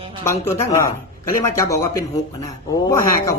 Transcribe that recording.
บังตัวทั้งหน้าก็เลยมาจับบอกว่าเป็นหกนะ โอ้ บ่ห้ากับ